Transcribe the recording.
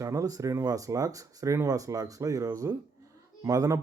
Channel Srinivas lakhs. Srinivas లాక్స్లో ఈరోజు మదన.